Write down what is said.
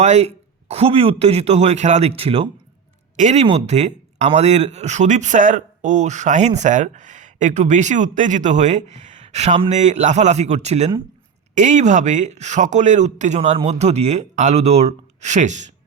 সবাই খুবই উত্তেজিত হয়ে খেলা দেখছিল। এরই মধ্যে আমাদের সুদীপ স্যার ও শাহিন স্যার একটু বেশি উত্তেজিত হয়ে সামনে লাফালাফি করছিলেন। এইভাবে সকলের উত্তেজনার মধ্য দিয়ে আলু দৌড় শেষ।